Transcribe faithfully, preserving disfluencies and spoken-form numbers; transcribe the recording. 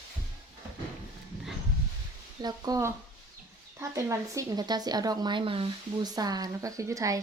แล้วก็ ถ้าเป็นวันศีลก็จะสิเอาดอกไม้มาบูชาเนาะก็คืออยู่ไทย